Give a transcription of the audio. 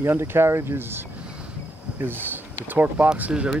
The undercarriage is the torque boxes.